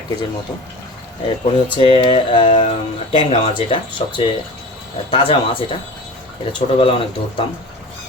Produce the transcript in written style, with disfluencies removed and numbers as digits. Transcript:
কেজির মতো। এরপরে হচ্ছে ট্যাংরা মাছ, যেটা সবচেয়ে তাজা মাছ, এটা ছোটোবেলা অনেক ধরতাম।